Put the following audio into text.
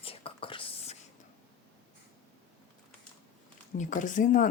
Яка корзина. Ні, корзина.